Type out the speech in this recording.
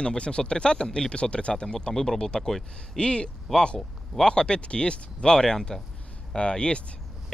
830 или 530, вот там выбор был такой, и Wahoo. Wahoo, опять-таки, есть два варианта. Есть.